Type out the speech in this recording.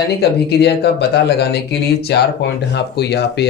रासायनिक अभिक्रिया का पता लगाने के लिए 4 पॉइंट हैं आपको यहाँ पे।